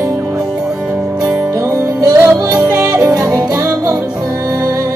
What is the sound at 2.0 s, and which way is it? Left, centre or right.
Music, right.